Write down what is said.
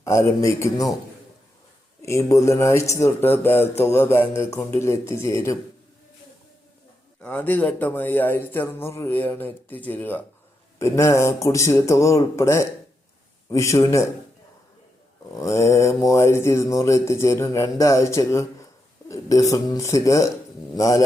ആരംഭിക്കുന്നു. ഈ ബുധനാഴ്ച തൊട്ട് തുക ബാങ്ക് അക്കൗണ്ടിൽ എത്തിച്ചേരും. ആദ്യഘട്ടമായി 1600 രൂപയാണ് എത്തിച്ചേരുക. പിന്നെ കുടിശ്ശിക തുക ഉൾപ്പെടെ വിഷുവിന് 3200 എത്തിച്ചേരും. രണ്ടാഴ്ചകൾ ഡിഫറൻസിൽ.